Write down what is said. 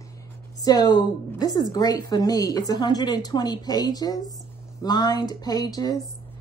So this is great for me. It's 120 pages, lined pages.